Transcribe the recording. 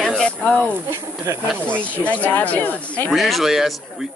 Oh, nice to meet you. Nice to meet you. We usually ask.